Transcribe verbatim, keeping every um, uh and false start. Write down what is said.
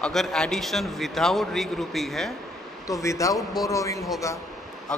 अगर addition without regrouping है तो विदाउट बोरोइंग होगा।